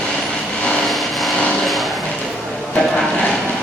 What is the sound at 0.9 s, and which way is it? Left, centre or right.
Vehicle, centre.